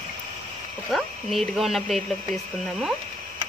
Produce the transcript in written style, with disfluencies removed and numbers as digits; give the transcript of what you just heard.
ఒక నీట్గా ఉన్న ప్లేట్లోకి తీసుకుందాము.